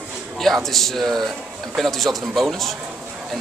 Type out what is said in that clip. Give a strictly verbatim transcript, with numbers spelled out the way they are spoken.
Ja, het is, uh, een penalty is altijd een bonus.